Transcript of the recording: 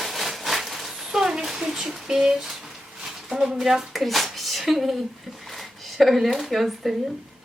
Sonra küçük bir, ama bu biraz kırışmış. Şöyle göstereyim.